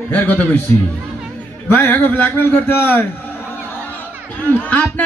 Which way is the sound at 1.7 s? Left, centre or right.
Left.